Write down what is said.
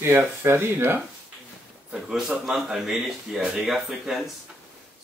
Der Ferdi, ne? Vergrößert man allmählich die Erregerfrequenz.